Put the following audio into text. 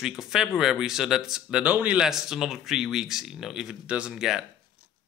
Week of February, so that only lasts another 3 weeks, you know, if it doesn't get